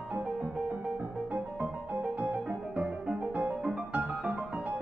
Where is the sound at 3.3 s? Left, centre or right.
Right.